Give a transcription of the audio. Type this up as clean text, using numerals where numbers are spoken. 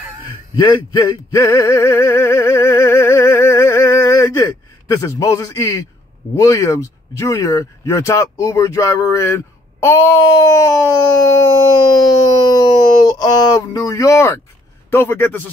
Yeah, yeah, yeah, yeah. This is Moses E. Williams Jr., your top Uber driver in all of New York. Don't forget to subscribe.